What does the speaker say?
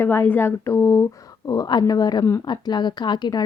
Vizag to Annavaram అట్లాగా కాకినాడ.